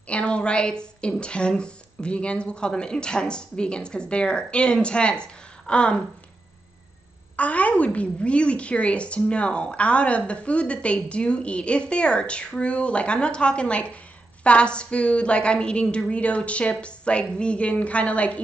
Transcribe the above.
Animal rights, intense vegans, we'll call them intense vegans because they're intense. I would be really curious to know, out of the food that they do eat, if they are true, like I'm not talking like fast food, like I'm eating Dorito chips, like vegan, kind of like